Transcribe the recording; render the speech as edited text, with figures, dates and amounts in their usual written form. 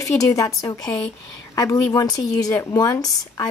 If you do, that's okay. I believe once you use it once, I